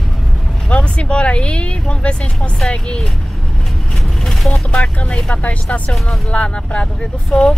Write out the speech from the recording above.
Vamos embora aí, vamos ver se a gente consegue um ponto bacana aí para estar estacionando lá na Praia do Rio do Fogo.